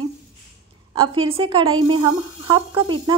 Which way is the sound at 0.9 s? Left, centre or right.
Centre.